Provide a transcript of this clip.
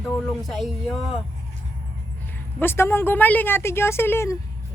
Tulong sa iyo. Gusto mong gumaling, Ate Jocelyn?